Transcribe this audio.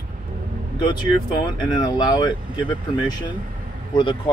Go to your phone and then allow it, give it permission for the car.